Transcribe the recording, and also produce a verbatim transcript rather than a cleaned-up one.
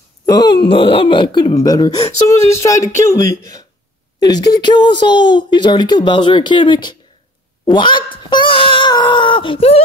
Oh, no, I could have been better. Somebody's trying to kill me. He's gonna kill us all. He's already killed Bowser and Kamek. What? Ah!